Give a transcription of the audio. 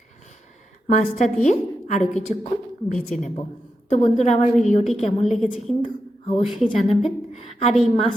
মাছটা দিয়ে আরও কিছুক্ষণ ভেজে নেব। তো বন্ধুরা, আমার ভিডিওটি কেমন লেগেছে কিন্তু অবশ্যই জানাবেন। আর এই মাছ।